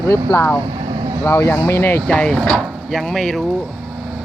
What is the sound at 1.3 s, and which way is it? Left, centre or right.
Speech, left.